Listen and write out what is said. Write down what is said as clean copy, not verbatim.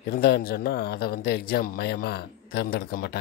இருந்தாங்கன்னு சொன்னால் அதை வந்து எக்ஸாம் மையமாக தேர்ந்தெடுக்க மாட்டாங்க.